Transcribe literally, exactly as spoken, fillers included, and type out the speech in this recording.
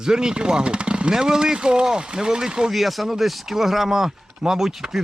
Зверніть увагу, невеликого, невеликого веса, ну, десь кілограма, мабуть,